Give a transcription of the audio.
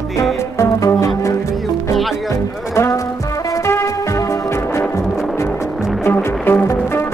啲。要快嘅。